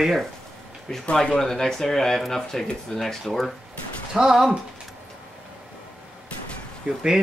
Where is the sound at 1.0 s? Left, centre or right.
Left.